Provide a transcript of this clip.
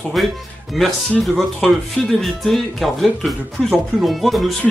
Merci de votre fidélité car vous êtes de plus en plus nombreux à nous suivre.